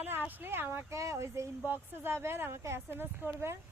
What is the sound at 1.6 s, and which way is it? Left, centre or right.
Speech, right.